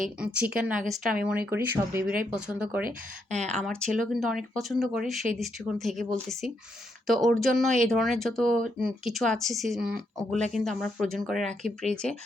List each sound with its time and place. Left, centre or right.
0.2 s speech: centre
2.8 s speech: right
3.4 s speech: centre